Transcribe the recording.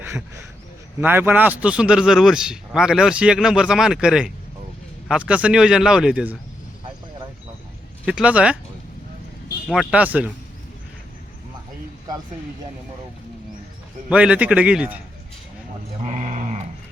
नाही, पण असतो सुंदर जर वर्षी. मागल्या वर्षी एक नंबरचा मानकर आहे. आज कसं नियोजन लावलंय त्याचं? तिथलाच आहे, मोठा असेल. नाही, काल 26 जानेवारी. बैल तिकडे गेली ती.